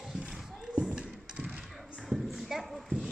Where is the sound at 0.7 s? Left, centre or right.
Centre.